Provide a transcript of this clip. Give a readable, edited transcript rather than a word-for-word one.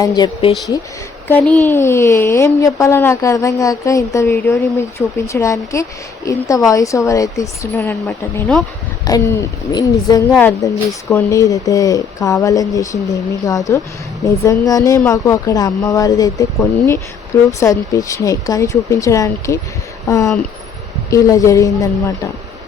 అని చెప్పేసి. కానీ ఏం చెప్పాలో నాకు అర్థం కాక ఇంత వీడియోని మీకు చూపించడానికి ఇంత వాయిస్ ఓవర్ అయితే ఇస్తున్నాను అనమాట నేను. అండ్ మీరు నిజంగా అర్థం చేసుకోండి, ఇదైతే కావాలని చేసింది ఏమీ కాదు. నిజంగానే మాకు అక్కడ అమ్మవారిది అయితే కొన్ని ప్రూఫ్స్ అనిపించినాయి, కానీ చూపించడానికి ఇలా జరిగిందనమాట.